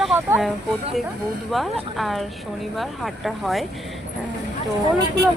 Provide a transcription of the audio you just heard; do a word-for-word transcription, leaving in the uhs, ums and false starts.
প্রত্যেক বুধবার আর শনিবার হাটটা হয়। তো।